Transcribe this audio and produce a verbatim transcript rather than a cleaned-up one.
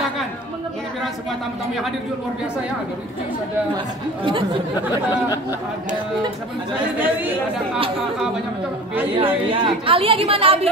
Silakan. Menggembirakan semua tamu-tamu yang hadir juga luar biasa ya. Ada Ricis, ada uh, kita, ada siapa lagi? Ada A A A banyak macam. B, B, C, C. Alia gimana, Abi?